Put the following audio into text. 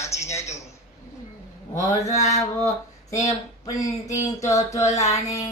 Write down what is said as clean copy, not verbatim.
Hajinya itu. Ora, Bu, sing penting dodolane.